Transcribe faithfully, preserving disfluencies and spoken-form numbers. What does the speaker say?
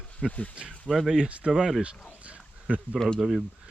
У мене є товариш, правда, він.